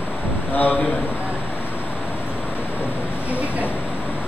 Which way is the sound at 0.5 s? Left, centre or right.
Left.